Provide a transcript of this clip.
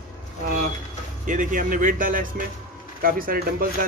ये देखिए हमने वेट डाला है इसमें, काफ़ी सारे डंबल्स डाले।